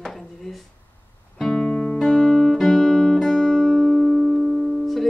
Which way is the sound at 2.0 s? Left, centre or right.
Centre.